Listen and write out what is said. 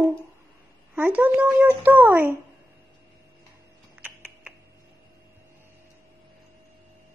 I don't know your toy.